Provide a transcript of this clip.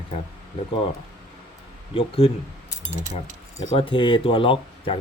นะครับ แล้วก็ ยกขึ้นนะครับ แล้วก็เทตัวล็อกจาก